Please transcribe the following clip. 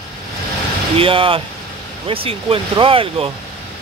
Y a ver si encuentro algo.